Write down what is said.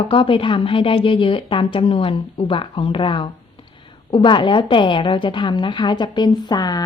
ก็ไปทำให้ได้เยอะๆตามจำนวนอุบะของเรา อุบะแล้วแต่เราจะทำนะคะ จะเป็น